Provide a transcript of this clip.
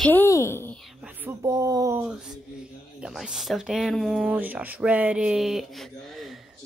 King. My footballs. Got my stuffed animals, Josh Reddick.